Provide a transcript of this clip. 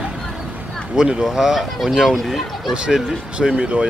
Woni ɗo haa o ñawndi, o selli, so immi ɗo.